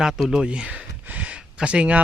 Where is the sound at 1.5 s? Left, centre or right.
Centre.